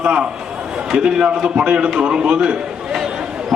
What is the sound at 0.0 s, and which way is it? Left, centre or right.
A man's voice, centre.